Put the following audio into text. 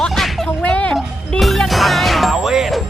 อัธเวศดียังไง อาเวท